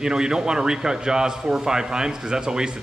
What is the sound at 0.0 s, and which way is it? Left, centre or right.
Speech, centre.